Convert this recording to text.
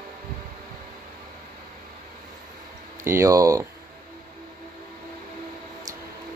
Joo.